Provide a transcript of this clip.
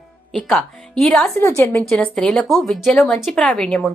ఇక ఈ రాశిలో జన్మించిన స్త్రీలకు విద్యలో మంచి ప్రావీణ్యం.